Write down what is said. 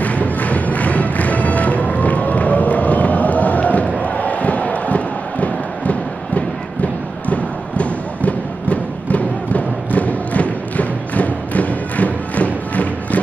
(no speech)